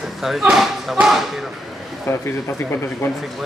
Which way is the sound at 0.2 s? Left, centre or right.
Centre.